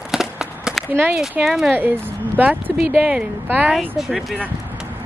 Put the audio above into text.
You know your camera is about to be dead in 5 seconds. Tripping.